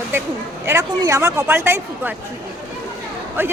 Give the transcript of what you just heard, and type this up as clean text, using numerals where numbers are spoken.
দেখুন এরকমই আমার কপালটাই ফুটো আছে। ওই।